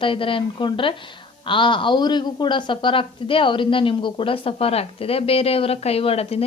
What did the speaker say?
ಇದ್ದಾರೆ ಅಂದ್ಕೊಂಡ್ರೆ ಅವರಿಗೂ ಕೂಡ ಸಫರ್ ಆಗ್ತಿದೆ, ಅವರಿಂದ ನಿಮಗೂ ಕೂಡ ಸಫರ್ ಆಗ್ತಿದೆ. ಬೇರೆಯವರ ಕೈವಾಡದಿಂದ.